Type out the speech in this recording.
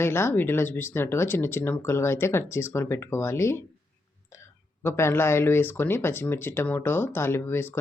ఇలా వీడియోలో చూపిస్తున్నట్టుగా చిన్న చిన్న ముక్కలుగా అయితే కట్ చేసుకొని పెట్టుకోవాలి. ఒక ప్యాన్లో ఆయిల్ వేసుకొని పచ్చిమిర్చి, టమోటో తాలింపు వేసుకొని.